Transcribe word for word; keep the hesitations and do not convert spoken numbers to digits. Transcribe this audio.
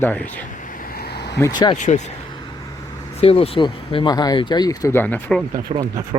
Мичать щось, силосу вимагають, а їх туди, на фронт, на фронт, на фронт.